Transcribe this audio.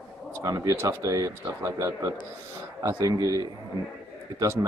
It's going to be a tough day and stuff like that. But I think it doesn't.